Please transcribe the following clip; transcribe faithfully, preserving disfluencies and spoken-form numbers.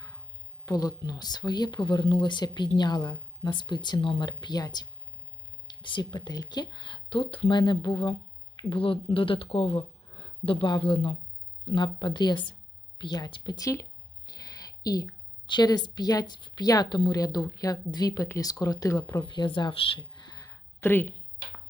Полотно своє, повернулася, підняла на спиці номер п'ять всі петельки. Тут в мене було, було додатково добавлено на подріз п'ять петель. І через п'ять, в п'ятому ряду я дві петлі скоротила, пров'язавши три.